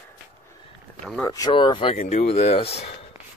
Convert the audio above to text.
I'm not sure if I can do this.